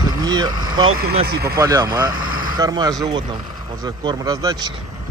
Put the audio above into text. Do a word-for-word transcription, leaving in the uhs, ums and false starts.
Не палку вносить по полям, а корма животным. Он же корм-раздатчик.